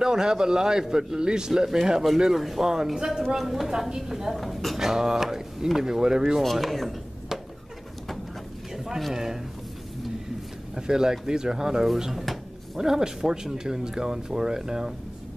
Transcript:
Don't have a life, but at least let me have a little fun. Is that the wrong ones? I can give you another one. You can give me whatever you want. Yes, I can. Yeah. I feel like these are hotos. I wonder how much Fortune Tune's going for right now.